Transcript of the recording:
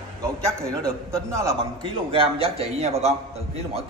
Gỗ chắc thì nó được tính nó là bằng kg giá trị nha bà con, từ kg mỗi.